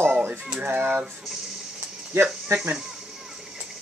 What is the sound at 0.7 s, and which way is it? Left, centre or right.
Speech, right.